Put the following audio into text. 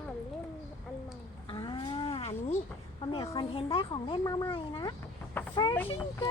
ของเล่นอันใหม่ อันนี้มาเมียคอนเทนต์ได้ของเล่นมาใหม่นะ Fashion.